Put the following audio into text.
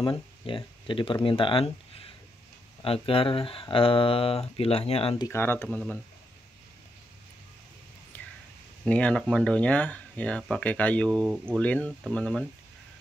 Ya, jadi permintaan agar bilahnya anti karat teman-teman. Ini anak mandaunya ya pakai kayu ulin teman-teman.